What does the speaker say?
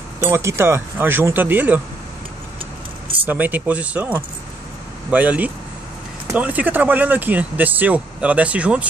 Então aqui tá a junta dele, ó. Também tem posição, ó. Vai ali. Então ele fica trabalhando aqui, né? Desceu, ela desce junto,